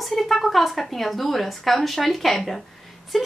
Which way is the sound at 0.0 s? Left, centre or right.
Centre.